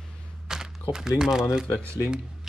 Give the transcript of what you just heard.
Koppling med annan utväxling.